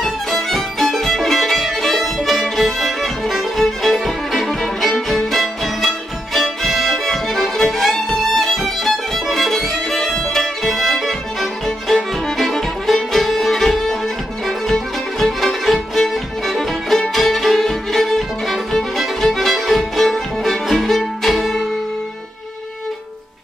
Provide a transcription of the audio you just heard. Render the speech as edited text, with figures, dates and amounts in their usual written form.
(no speech)